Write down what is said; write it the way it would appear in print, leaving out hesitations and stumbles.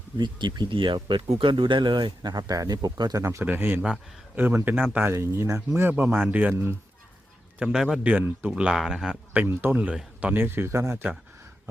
วิกิพีเดียเปิด Google ดูได้เลยนะครับ แต่อันนี้ผมก็จะนำเสนอให้เห็นว่า เออมันเป็นหน้าตาอย่างนี้นะ เมื่อประมาณเดือน จำได้ว่าเดือนตุลานะฮะเต็มต้นเลย ตอนนี้คือก็น่าจะ